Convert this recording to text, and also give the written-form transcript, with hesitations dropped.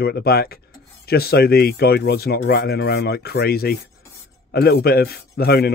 At the back, just so the guide rod's not rattling around like crazy. A little bit of the honing.